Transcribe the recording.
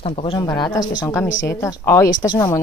Tampoco son baratas, que son camisetas. Ay, esta es una mona.